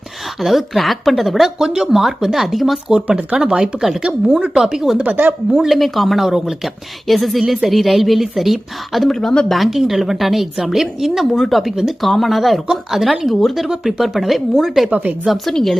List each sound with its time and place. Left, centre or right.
0.4 s a woman's voice: centre
1.5 s a woman's voice: centre
3.1 s speech: right
3.5 s a woman's voice: centre
4.0 s a woman's voice: right
4.5 s a woman's voice: centre
9.0 s speech: centre
9.5 s a woman's voice: centre
11.3 s a woman's voice: centre
14.8 s speech: right
15.5 s speech: centre